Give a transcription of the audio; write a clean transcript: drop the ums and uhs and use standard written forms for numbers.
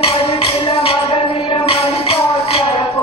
மதிப்பில மகனிய.